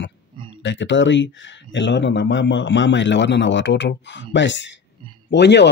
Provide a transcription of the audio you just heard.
Daktari, elewana na mama, mama elewana na watoto. Basi. Wenyewe.